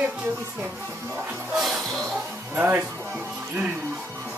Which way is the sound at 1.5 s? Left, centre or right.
Centre.